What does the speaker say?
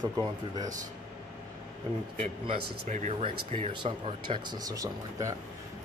Going through this, unless it's maybe a Rex P or something, or a Texas or something like that.